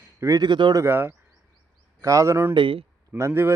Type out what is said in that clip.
వీటికి తోడుగా కాజ నుండి నందివెలుగు.